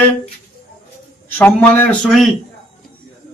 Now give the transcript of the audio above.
সম্মানের সহিত।